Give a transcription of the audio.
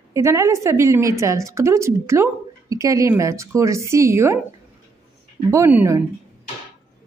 إذا على سبيل المثال تقدروا تبدلوا الكلمات كرسي، بن.